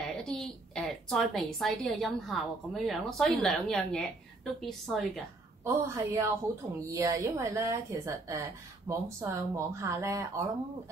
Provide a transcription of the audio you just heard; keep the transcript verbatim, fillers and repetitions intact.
一啲誒、再微細啲嘅音效啊咁樣樣咯。所以兩樣嘢都必須嘅。哦，係啊，我好同意啊，因為咧，其實誒、網上網下咧，我諗。